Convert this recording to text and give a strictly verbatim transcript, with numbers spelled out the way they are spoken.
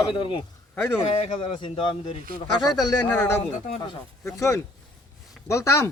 আমি ধরবো। এই দেখুন। এক হাজার আছে তো আমি ধরি। হাসাই তাহলে এনারা ডাবল দেখছুন বলতাম।